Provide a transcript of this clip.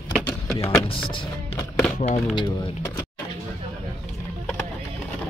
To be honest. Probably would.